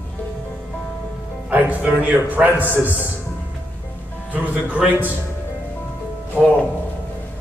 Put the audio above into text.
Eikthyrnir prances through the great hall.